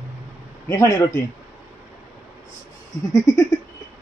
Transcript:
नहीं खानी रोटी?